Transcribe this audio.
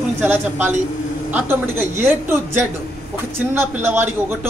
గురించి ఎలా చెప్పాలి, ఆటోమేటిక్గా A to Z ఒక చిన్న పిల్లవాడికి ఒకటో.